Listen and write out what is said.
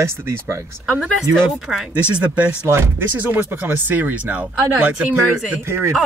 Best at these pranks. I'm the best at all pranks. This is the best, like, this has almost become a series now. I know, like Team Rosie. The period.